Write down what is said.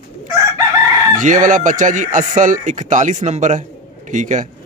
ये वाला बच्चा जी असल 41 नंबर है, ठीक है।